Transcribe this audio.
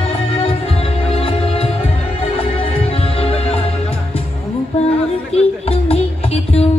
मुबारकी तुम्हें कि तुम।